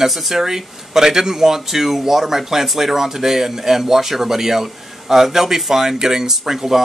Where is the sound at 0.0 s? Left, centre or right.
Centre.